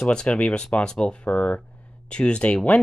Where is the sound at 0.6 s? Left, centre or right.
Centre.